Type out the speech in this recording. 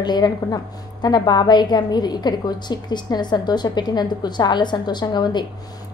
లేరనుకున్నాం. తన బాబాయిగా మీరు ఇక్కడికి వచ్చి కృష్ణను సంతోషపెట్టినందుకు చాలా సంతోషంగా ఉంది.